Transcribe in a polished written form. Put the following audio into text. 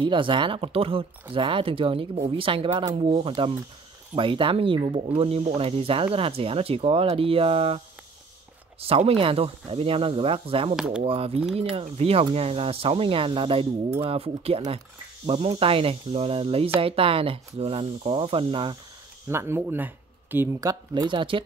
Là giá nó còn tốt hơn. Giá thường thường những cái bộ ví xanh các bác đang mua khoảng tầm 70-80 nghìn một bộ luôn, nhưng bộ này thì giá rất hạt rẻ, nó chỉ có là đi 60 ngàn thôi. Đấy, bên em đang gửi bác giá một bộ ví hồng này là 60 ngàn, là đầy đủ phụ kiện này, bấm móng tay này, rồi là lấy giấy tay này, rồi là có phần nặn mụn này, kìm cắt lấy ra chết.